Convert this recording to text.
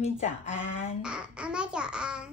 咪早安。阿妈早安。